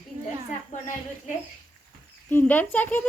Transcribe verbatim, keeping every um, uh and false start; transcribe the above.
ભીંડાનું શાક બનાવેલું એટલે. ભીંડાનું શાક.